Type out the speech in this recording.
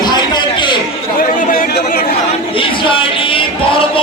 ভাইদেরকে ইসরায়েলি বর্বর।